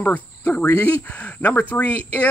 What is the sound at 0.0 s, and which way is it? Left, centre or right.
Speech, left.